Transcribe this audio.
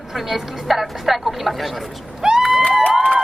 Trójmiejskim strajku klimatycznym.